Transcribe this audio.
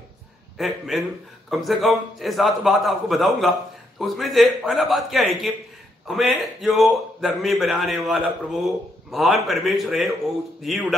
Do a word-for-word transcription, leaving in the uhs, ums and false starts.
मैं कम से कम छह सात बात आपको बताऊंगा। तो उसमें से पहला बात क्या है कि हमें जो धर्मी बनाने वाला प्रभु महान परमेश्वर है, वो जी उठा।